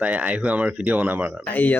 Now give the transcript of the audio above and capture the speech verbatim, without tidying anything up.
তাই আহিব আমাৰ ভিডিঅ' বনাবৰ কাৰণে। এইয়া।